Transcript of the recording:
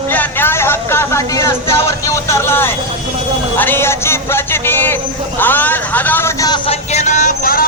आपल्या न्याय हक्कासाठी रस्त्यावरती उतरलाय आणि याची प्रचिती आज हजारोच्या संख्येनं.